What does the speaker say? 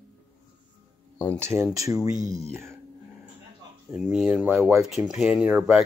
On Tantui. And me and my wife companion are back